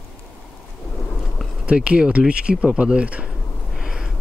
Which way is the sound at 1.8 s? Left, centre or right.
Right.